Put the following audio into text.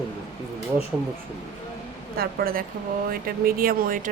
সুন্দর, কি বলবো, অসম্ভব সুন্দর। তারপরে দেখাবো এটা মিডিয়াম ওয়েটের।